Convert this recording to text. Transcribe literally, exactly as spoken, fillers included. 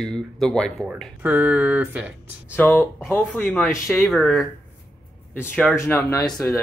To the whiteboard. Perfect. So hopefully my shaver is charging up nicely there.